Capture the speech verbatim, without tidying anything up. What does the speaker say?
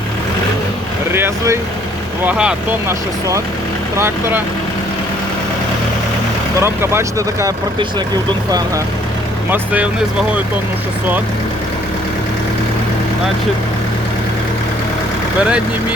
Резвий, вага тонна шістсот трактора. Коробка, бачите, така практично, як і у Донфенга. Масивний, з вагою тонну шістсот. Значить, передній міст.